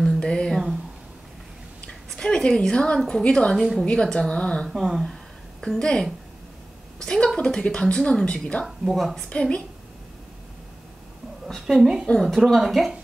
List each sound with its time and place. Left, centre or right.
0.2 s a sound: centre
2.0 s a sound: centre
3.1 s a woman's voice: centre
3.5 s speech: centre
3.8 s a woman's voice: centre
4.6 s a woman's voice: centre
8.6 s speech: centre
9.3 s a woman's voice: centre
11.6 s a woman's voice: centre